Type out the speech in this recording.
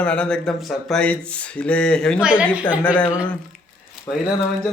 Madam एकदम surprise. इले हे ना तो गिफ्ट आणणार आहे म्हणून पहिलं ना म्हणजे.